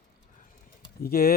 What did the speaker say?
이게.